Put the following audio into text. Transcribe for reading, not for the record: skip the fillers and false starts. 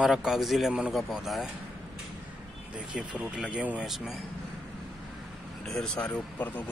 हमारा कागजी लेमन का पौधा है, देखिए फ्रूट लगे हुए हैं इसमें ढेर सारे। ऊपर तो।